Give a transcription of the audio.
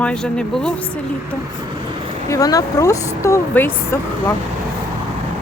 Майже не було все літо. І вона просто висохла.